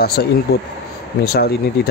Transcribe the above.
Input. Misal ini tidak.